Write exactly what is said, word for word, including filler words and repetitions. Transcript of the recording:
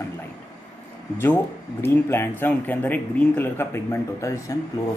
Sunlight. जो green plants हैं उनके अंदर एक ग्रीन कलर का पिगमेंट होता है जिसे हम क्लोरो।